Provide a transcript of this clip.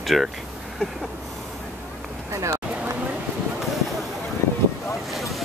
Jerk. I know.